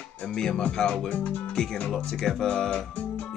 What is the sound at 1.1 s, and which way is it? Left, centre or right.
Speech, left.